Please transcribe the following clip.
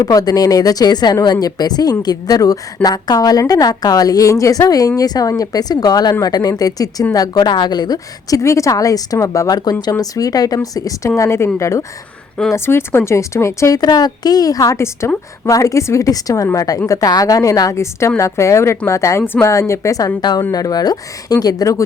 అయిపోద్ది నేను ఏదో చేశాను అని చెప్పేసి. ఇంకిద్దరు నాకు కావాలంటే నాకు కావాలి, ఏం చేసావు ఏం చేసావు అని చెప్పేసి గోల్ అనమాట. నేను తెచ్చి ఇచ్చిన దాకా కూడా ఆగలేదు. చిద్వికి చాలా ఇష్టం అబ్బా, వాడు కొంచెం స్వీట్ ఐటమ్స్ ఇష్టంగానే తింటాడు. స్వీట్స్ కొంచెం ఇష్టమే. చైత్రకి హాట్ ఇష్టం, వాడికి స్వీట్ ఇష్టం అనమాట. ఇంకా తాగానే నాకు ఇష్టం, నాకు ఫేవరెట్ మా, thanks మా అని చెప్పేసి అంటా ఉన్నాడు వాడు. ఇంకిద్దరు.